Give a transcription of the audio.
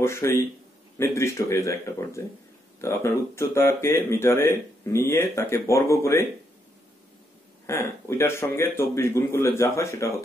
অবশ্যই নির্দিষ্ট হয়ে যায় একটা পর্যায়ে। তো আপনার উচ্চতাকে মিটারে নিয়ে তাকে বর্গ করে, হ্যাঁ, ওইটার সঙ্গে 24 গুণ করলে যা হয় সেটা।